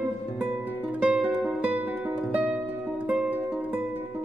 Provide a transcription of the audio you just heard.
(no speech)